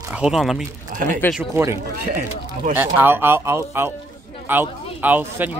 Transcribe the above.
Hold on, let me finish recording. Okay. I'll send you.